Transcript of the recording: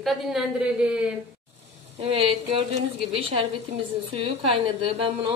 Dinlendirelim. Evet, gördüğünüz gibi şerbetimizin suyu kaynadı. Ben bunu